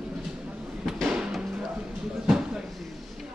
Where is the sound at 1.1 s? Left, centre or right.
Centre.